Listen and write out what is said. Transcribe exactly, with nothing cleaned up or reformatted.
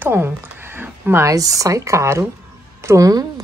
Mas sai caro pra um.